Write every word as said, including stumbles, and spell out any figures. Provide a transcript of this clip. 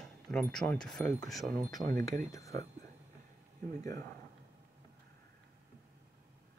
That I'm trying to focus on, or trying to get it to focus. Here we go.